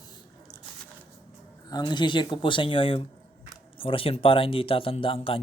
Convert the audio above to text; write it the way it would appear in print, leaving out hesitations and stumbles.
Ang isi-share ko po sa inyo ay orasyon para hindi tatanda ang.